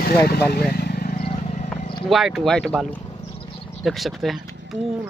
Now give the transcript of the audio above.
White बालू है, white white बालू देख सकते हैं। पूरा।